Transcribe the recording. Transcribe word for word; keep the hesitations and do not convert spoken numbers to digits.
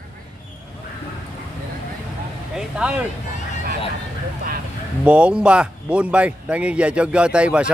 Bốn ba, Bull Bay đang nghiêng về cho Gơ Tây và.